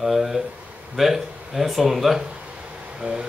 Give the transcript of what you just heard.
Ve en sonunda